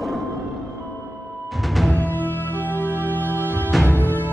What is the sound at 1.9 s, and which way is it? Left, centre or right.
Music, left.